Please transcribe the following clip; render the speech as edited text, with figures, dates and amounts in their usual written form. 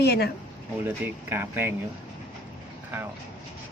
เย็นอ่ะ โอ้เหลือที่กาแป้งอยู่ ข้าว